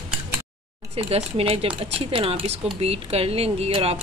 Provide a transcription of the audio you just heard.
5 से 10 मिनट जब अच्छी तरह आप इसको बीट कर लेंगी और आप।